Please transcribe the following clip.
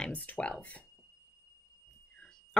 Times 12.